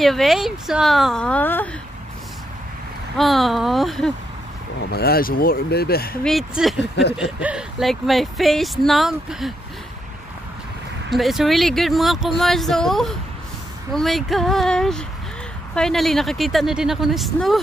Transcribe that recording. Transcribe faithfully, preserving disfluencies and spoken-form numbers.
You, babes. Aww. Aww. Oh, my eyes are watering, baby. Me too. Like my face numb. But it's really good, mga kumars, oh. Oh my God. Finally, nakakita na din ako ng snow.